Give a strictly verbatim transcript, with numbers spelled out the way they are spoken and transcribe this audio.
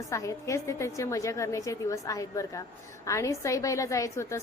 आहेत, हेच ते त्यांचे मजा करण्याचे दिवस आहेत बरं का. आणि सईबाईला जायचं होतं.